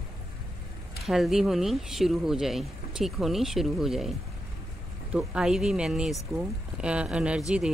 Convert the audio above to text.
Healthy होनी शुरू हो जाए, ठीक होनी शुरू हो जाए। तो आईवी मैंने इसको एनर्जी दे।